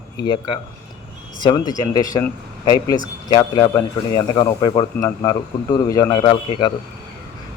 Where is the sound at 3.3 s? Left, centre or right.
Centre.